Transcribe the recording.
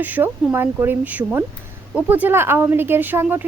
সদস্য হুমায়ুন করিম সুমন, উপজেলা আওয়ামী লীগের সাংগঠনিক।